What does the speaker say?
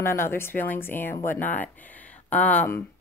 Another's feelings and whatnot.